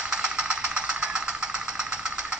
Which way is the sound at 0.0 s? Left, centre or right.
Centre.